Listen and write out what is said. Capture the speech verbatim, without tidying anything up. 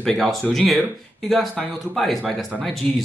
Pegar o seu dinheiro e gastar em outro país. Vai gastar na Disney,